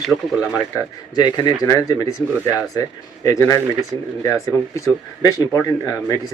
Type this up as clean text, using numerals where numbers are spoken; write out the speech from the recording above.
লক্ষ্য করলাম আরেকটা, যে এখানে জেনারেল যে মেডিসিনগুলো দেওয়া আছে, এই জেনারেল মেডিসিন দেওয়া আছে এবং কিছু বেশ ইম্পর্টেন্ট মেডিসিন।